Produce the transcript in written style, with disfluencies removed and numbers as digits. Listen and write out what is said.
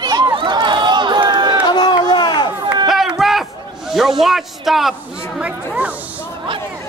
Come on, ref! Hey, ref! Your watch stopped.